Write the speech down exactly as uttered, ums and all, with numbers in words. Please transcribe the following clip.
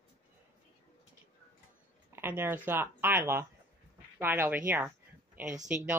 And there's uh, Isla right over here. And see no.